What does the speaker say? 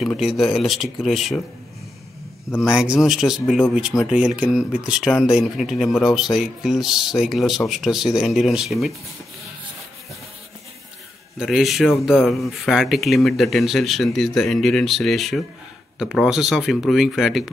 Limit is the elastic ratio. The maximum stress below which material can withstand the infinite number of cycles of stress is the endurance limit. The ratio of the fatigue limit, the tensile strength, is the endurance ratio. The process of improving fatigue.